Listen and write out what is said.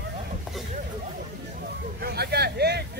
I got hit.